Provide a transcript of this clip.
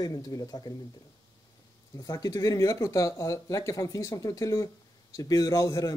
Myndu vilja taka inn í myndina. Þannig að það getur verið mjög öflugt að leggja fram þingsályktunartillögu sem biður ráðherra.